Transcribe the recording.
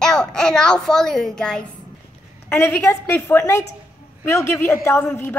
And I'll follow you guys. And if you guys play Fortnite, we'll give you 1,000 V-Bucks.